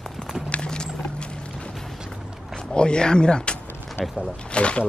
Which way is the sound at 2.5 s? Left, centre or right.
Centre.